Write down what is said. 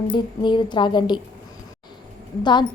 నీరు త్రాగండి. దాంతో.